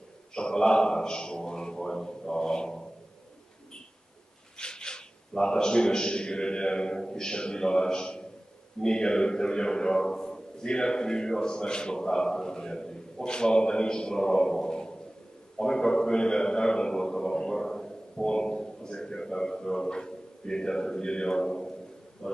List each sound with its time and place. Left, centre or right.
0.3 s a man's voice: centre
4.6 s a man's voice: left